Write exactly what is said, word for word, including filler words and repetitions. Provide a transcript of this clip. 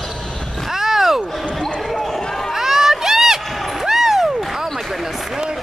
Oh! Oh, get it! Woo! Oh my goodness.